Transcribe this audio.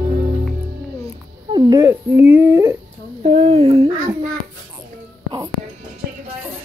I'm not scared.